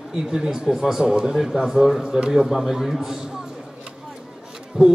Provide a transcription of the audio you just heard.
Inte minst på fasaden utanför där vi jobbar med ljus. På